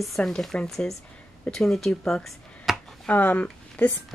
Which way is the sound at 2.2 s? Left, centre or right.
Centre.